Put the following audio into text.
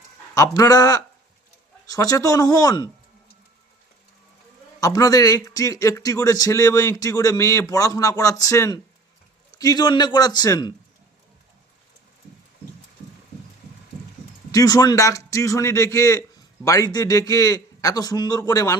আপনারা সচেতন হন। আপনাদের একটি একটি করে ছেলে এবং একটি করে মেয়ে পড়াশোনা করাচ্ছেন, কি জন্যে করাচ্ছেন? টিউশনি ডেকে, বাড়িতে ডেকে এত সুন্দর করে মানুষ।